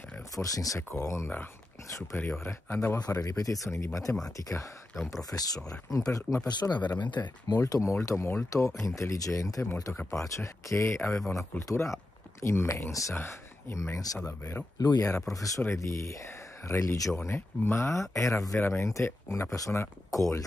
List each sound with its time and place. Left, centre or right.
0.4 s speech: left
2.4 s speech: left
3.1 s speech: left
7.6 s speech: left